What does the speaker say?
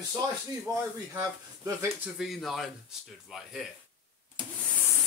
Precisely why we have the Victor V9 stood right here.